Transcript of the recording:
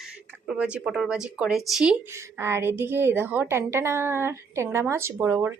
কাঁকরোল ভাজি, পটল ভাজি করেছি। আর এদিকে দেখো টানটানা ট্যাংরা মাছ, বড় বড়।